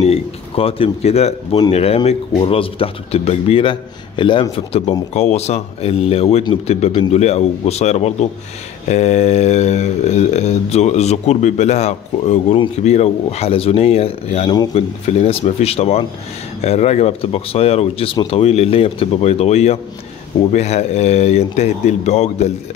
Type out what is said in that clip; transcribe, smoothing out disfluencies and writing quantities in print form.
قاتم كده، بني غامق، والراس بتاعته بتبقى كبيرة، الأنف بتبقى مقوسة، الودن بتبقى بندوليه أو قصيرة برضو. الذكور بيبقى لها قرون كبيرة وحلزونيه، يعني ممكن في الإناث ما فيش طبعا. الرقبة بتبقى قصيرة والجسم طويل، اللي هي بتبقى بيضاويه وبها ينتهي الديل بعقده.